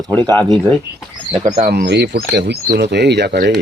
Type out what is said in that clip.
થોડીક આગી ગઈ, નકર તો આમ 20 ફૂટ કે હુજતું નતું, એવી જ આકાર એવી.